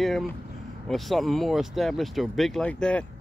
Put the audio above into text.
or something more established or big like that.